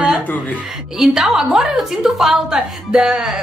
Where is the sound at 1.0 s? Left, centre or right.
Centre.